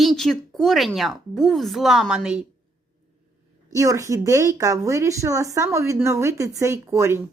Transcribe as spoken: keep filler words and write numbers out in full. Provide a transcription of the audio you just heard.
Кінчик кореня був зламаний, і орхідейка вирішила самовідновити цей корінь.